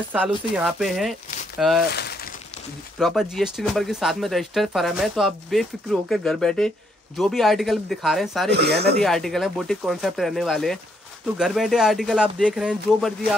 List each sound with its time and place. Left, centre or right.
0.1 s speech: centre
2.0 s a sound: left
3.0 s speech: centre
8.5 s speech: right
9.0 s speech: centre